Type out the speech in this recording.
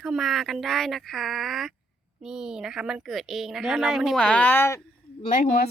เข้ามากันได้นะคะ นี่นะคะ มันเกิดเองนะคะ เดี๋ยวใน เราไม่ได้ หัว ปลูก ในหัว